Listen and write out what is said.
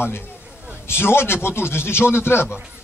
Сьогодні потужність нічого не треба.